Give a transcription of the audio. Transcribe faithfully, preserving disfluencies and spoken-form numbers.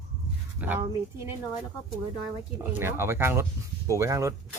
นะครับ เรามีที่น้อยๆแล้วก็ปลูกน้อยๆไว้กินเองเนาะ เนี่ยเอาไว้ข้างรถปลูกไว้ข้างรถ